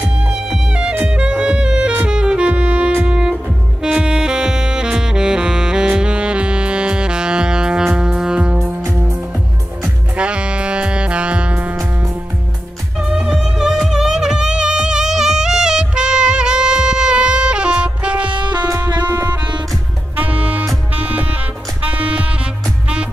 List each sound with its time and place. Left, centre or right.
0.3 s music: centre
3.8 s saxophone: centre
10.1 s music: centre
13.1 s music: centre
18.3 s music: right
19.0 s music: right